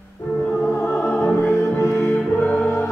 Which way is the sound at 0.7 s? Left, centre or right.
Left.